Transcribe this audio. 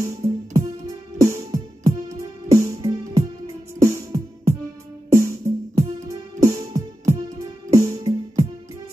(no speech)